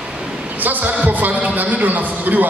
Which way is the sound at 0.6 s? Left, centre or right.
Right.